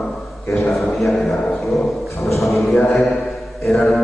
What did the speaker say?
Que es la familia que la acogió. Los familiares eran